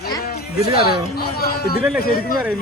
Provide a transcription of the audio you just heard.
ഇതില് കരയോ? ഇതിലല്ലേ ശരിക്കും കരയും.